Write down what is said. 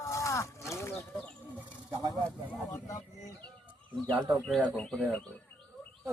তুমি জালটা উপরে রাখো, উপরে রাখো।